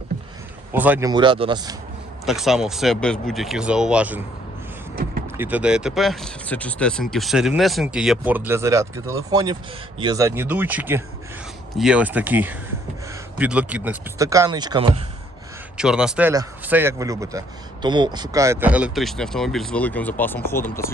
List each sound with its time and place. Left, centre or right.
0.7 s speech: centre
2.2 s speech: centre
5.4 s speech: centre
15.8 s speech: centre